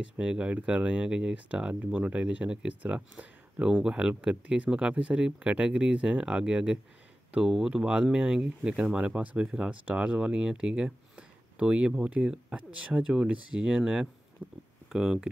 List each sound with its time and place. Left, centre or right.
0.2 s speech: centre
14.4 s speech: right
14.9 s speech: centre